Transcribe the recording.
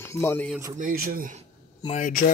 Money information, my address.